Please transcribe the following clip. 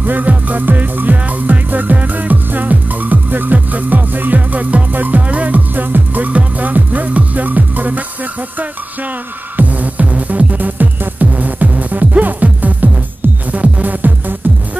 We're at the beat, yeah, make the connection. Destruction posse, yeah, we come with direction. We come direction for the mixing perfection. Come on.